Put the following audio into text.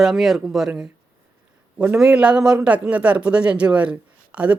பொறாமையாக இருக்கும் பாருங்கள். ஒன்றுமே இல்லாத மாதிரி இருக்கும், டக்குங்க அற்புதம் செஞ்சிருவார். அது.